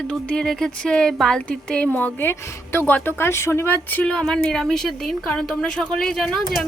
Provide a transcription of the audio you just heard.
দুধ দিয়ে রেখেছে বালতিতে, মগে। তো গতকাল শনিবার ছিল আমার নিরামিষের দিন, কারণ তোমরা সকলেই জানো যে।